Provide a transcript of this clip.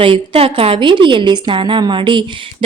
ಪ್ರಯುಕ್ತ ಕಾವೇರಿಯಲ್ಲಿ ಸ್ನಾನ ಮಾಡಿ.